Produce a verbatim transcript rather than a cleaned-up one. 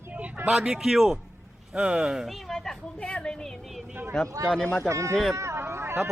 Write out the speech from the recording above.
บาร์บีคิว เออ นี่มาจากกรุงเทพเลยนี่นี่นี่ ครับเจ้านี้มาจากกรุงเทพ ครับ.